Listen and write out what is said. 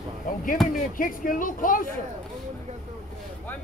Don't give him the kicks. Get a little closer.